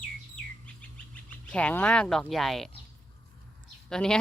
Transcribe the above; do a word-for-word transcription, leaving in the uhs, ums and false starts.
แข็งมากดอกใหญ่ ตัวนี้